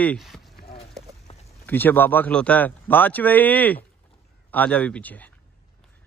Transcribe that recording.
पीछे बाबा ਖਲੋਤਾ ਹੈ। ਬਾਅਦ ਚ ਬਈ ਆ ਜਾ ਵੀ ਪਿੱਛੇ।